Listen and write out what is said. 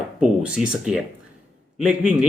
ปู่ศรีสะเกษ เลขวิ่ง